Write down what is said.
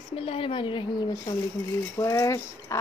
बिस्मिल्लाहिर्रहमानिर्रहीम। अस्सलाम वालेकुम व्यूअर्स।